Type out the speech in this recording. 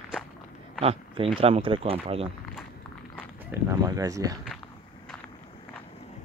Ah, că intram în Crecoan, pardon. La Magazia.